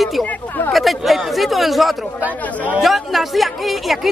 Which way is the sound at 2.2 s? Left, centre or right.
Right.